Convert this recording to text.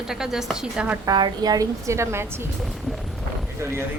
টাকা জাস্ট সীতাহারটা। আর ইয়াররিংস যেটা ম্যাচিং। এটা ইয়ারিং।